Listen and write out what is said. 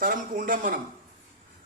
తరంకు ఉండం మనం.